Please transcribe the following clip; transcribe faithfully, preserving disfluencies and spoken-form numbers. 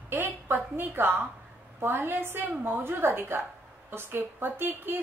एक पत्नी का पहले से मौजूद अधिकार उसके पति की।